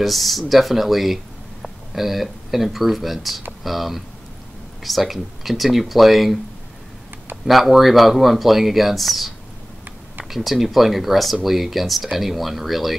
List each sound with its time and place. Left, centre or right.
0.0 s speech: centre
7.4 s speech: centre
10.3 s speech: centre